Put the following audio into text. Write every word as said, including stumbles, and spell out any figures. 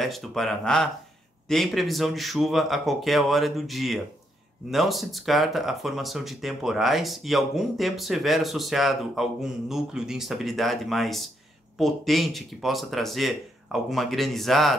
Oeste do Paraná, tem previsão de chuva a qualquer hora do dia. Não se descarta a formação de temporais e algum tempo severo associado a algum núcleo de instabilidade mais potente que possa trazer alguma granizada.